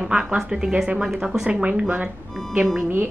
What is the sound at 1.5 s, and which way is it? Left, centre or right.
Speech, right.